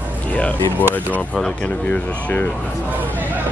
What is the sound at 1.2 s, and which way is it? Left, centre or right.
Speech, centre.